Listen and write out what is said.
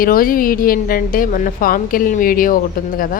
ఈరోజు వీడియో ఏంటంటే మొన్న ఫామ్కి వెళ్ళిన వీడియో ఒకటి ఉంది కదా.